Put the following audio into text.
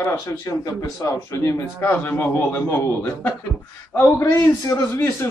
Шевченка писав, що німець каже: "Моголи, моголи". А українці, розвісив.